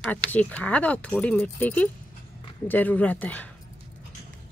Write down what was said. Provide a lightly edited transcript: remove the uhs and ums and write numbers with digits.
अच्छी खाद और थोड़ी मिट्टी की ज़रूरत है।